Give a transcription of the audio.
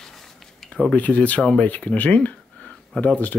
Ik hoop dat jullie dit zo een beetje kunnen zien. Maar dat is